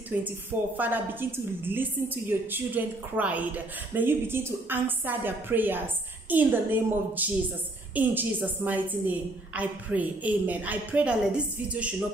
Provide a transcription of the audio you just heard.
24, Father, begin to listen to your children cried. May you begin to answer their prayers in the name of Jesus. In Jesus' mighty name, I pray. Amen. I pray that let this video should not